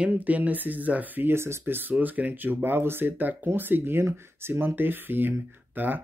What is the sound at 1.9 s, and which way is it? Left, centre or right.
Speech, right.